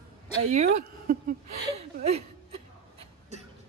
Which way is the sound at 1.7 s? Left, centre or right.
Right.